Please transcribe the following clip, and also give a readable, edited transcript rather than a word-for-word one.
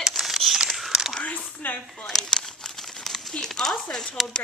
Or a snowflake. He also told